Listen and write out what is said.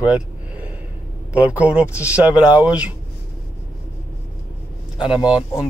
Quid. But I'm coming up to 7 hours and I'm on